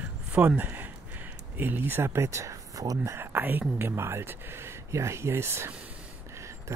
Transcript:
Von Elisabeth von Eigen gemalt. Ja, hier ist